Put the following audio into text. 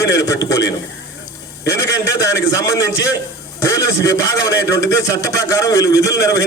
నేను పెట్టుకోలేను. ఎందుకంటే దానికి సంబంధించి పోలీస్ విభాగం అనేటువంటిది చట్ట ప్రకారం వీళ్ళు విధులు.